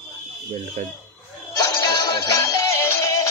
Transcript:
Belt का।